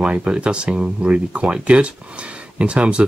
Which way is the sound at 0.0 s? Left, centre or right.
Right.